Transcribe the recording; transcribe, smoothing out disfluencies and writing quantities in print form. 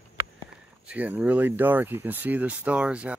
It's getting really dark. You can see the stars out.